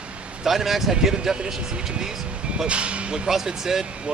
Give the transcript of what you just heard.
Dynamax had given definitions to each of these, but what CrossFit said